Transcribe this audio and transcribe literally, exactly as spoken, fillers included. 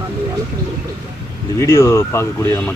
வந்து வேலை செஞ்சுக்கிட்டு இருக்கேன். இந்த வீடியோ பார்க்கக்கூடிய நம்ம.